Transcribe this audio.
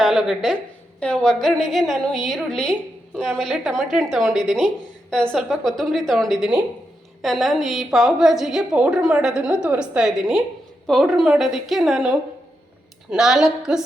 ಆಲೂಗಡ್ಡೆ. ಒಗ್ಗರಣೆಗೆ ನಾನು ಈರುಳ್ಳಿ, ಆಮೇಲೆ ಟೊಮೆಟೊ ಹಣ್ಣು ತೊಗೊಂಡಿದ್ದೀನಿ, ಸ್ವಲ್ಪ ಕೊತ್ತಂಬರಿ ತೊಗೊಂಡಿದ್ದೀನಿ. ನಾನು ಈ ಪಾವ್ ಭಾಜಿಗೆ ಪೌಡ್ರ್ ಮಾಡೋದನ್ನು ತೋರಿಸ್ತಾ ಇದ್ದೀನಿ. ಪೌಡ್ರ್ ಮಾಡೋದಕ್ಕೆ ನಾನು 4.